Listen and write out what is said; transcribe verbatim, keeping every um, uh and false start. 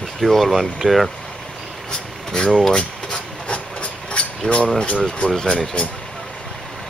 It's the old one there, the new one. The old ones are as good as anything.